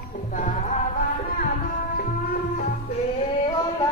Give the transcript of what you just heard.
बाबा।